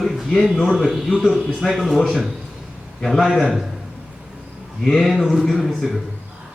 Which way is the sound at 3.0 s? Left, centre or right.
Centre.